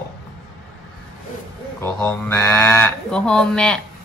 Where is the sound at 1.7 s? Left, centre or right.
Centre.